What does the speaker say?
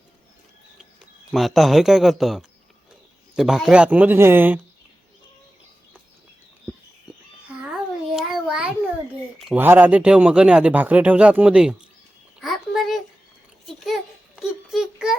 मग आता हे काय करतं? ते भाकरी आतमध्ये ने. हा यार वाढ दे. वार आधी ठेव, मग नाही, आधी भाकरी ठेव जा आतमध्ये. आतमध्ये चिकन.